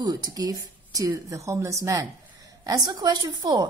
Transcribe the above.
Food to give to the homeless man. As for question 4,